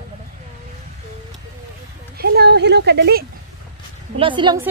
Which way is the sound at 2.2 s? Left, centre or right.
Right.